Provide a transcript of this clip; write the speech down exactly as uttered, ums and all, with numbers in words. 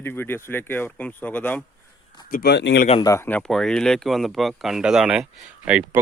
വീഡിയോസിലേക്ക് ഏവർക്കും സ്വാഗതം. ഇതിപ്പോൾ നിങ്ങൾ കണ്ട, ഞാൻ പുഴയിലേക്ക് വന്നപ്പോൾ കണ്ടതാണ്. ഇപ്പോൾ.